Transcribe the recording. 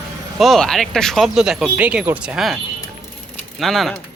ও আরেকটা শব্দ দেখো, ব্রেকে করছে। হ্যাঁ, না না না।